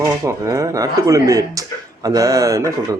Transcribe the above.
வாசம். நாட்டுக்கோழி அந்த என்ன சொல்கிறது?